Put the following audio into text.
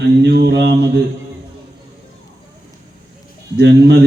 500-ാമത്.